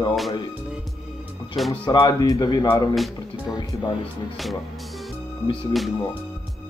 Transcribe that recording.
Ovaj, o čemu se radi i da vi naravno ispratite ovih 11 mikseva. Mi se vidimo.